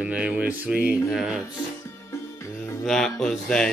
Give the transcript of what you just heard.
They were sweethearts. That was their